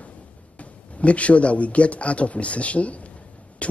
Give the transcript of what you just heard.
Make sure that we get out of recession.